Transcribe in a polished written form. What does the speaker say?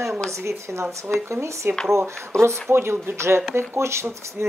Звіт фінансової комісії про розподіл бюджетних коштів.